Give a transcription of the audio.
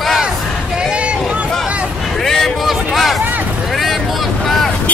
Queremos paz. Queremos paz. Queremos paz.